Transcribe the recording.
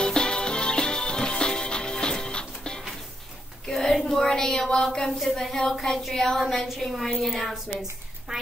Good morning and welcome to the Hill Country Elementary Morning Announcements. My